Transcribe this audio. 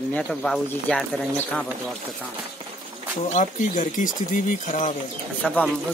मैं तो बाबूजी जाते रही कहाँ बदौड़ के कहाँ। तो आपकी घर की स्थिति भी खराब है। सब हम।